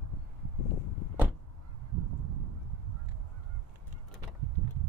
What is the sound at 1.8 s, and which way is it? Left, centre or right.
Goose, right.